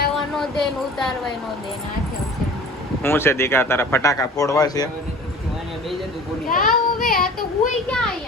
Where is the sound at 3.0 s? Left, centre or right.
Centre.